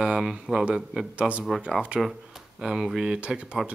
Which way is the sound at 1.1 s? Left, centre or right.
Right.